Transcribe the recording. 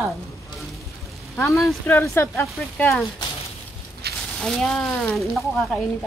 Hammanskraal, South Africa. Ayan. Naku, kakainin.